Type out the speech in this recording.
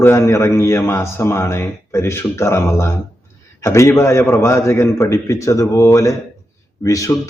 ഖുർആൻ ഇറങ്ങിയ മാസമാണ് പരിശുദ്ധ റമളാൻ. ഹബീബായ പ്രവാചകൻ പഠിപ്പിച്ചതുപോലെ വിശുദ്ധ